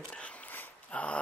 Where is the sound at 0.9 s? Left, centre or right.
Left.